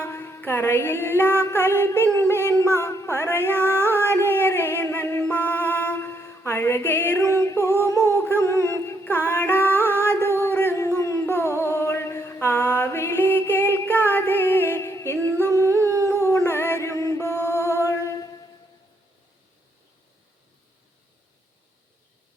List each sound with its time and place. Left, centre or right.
0.0 s music: left
2.1 s a sound: left
3.4 s music: left
4.0 s a sound: left
5.3 s music: left
15.7 s howl: right
16.1 s mantra: left